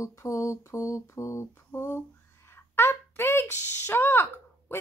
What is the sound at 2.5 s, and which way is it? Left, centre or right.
Speech, left.